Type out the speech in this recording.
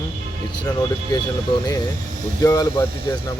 ఇచ్చిన నోటిఫికేషన్లతోనే ఉద్యోగాలు భర్తీ చేసినాం.